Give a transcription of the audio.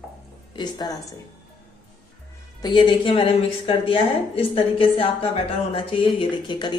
इस तरह से। तो ये देखिए मैंने मिक्स कर दिया है। इस तरीके से आपका बैटर होना चाहिए। ये देखिए करीब।